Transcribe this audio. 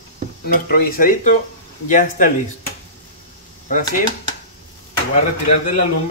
Nuestro guisadito ya está listo. Ahora sí, lo voy a retirar de la lumbre.